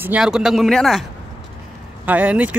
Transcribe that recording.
សញ្ញារូបកណ្ដឹងមួយម្នាក់ណាហើយនេះ។